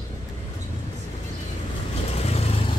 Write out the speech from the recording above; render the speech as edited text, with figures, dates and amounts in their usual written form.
(no speech)